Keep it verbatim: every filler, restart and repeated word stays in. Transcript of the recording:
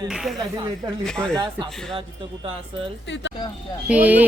माझा सासरा जिथं कुठं असेल. हे.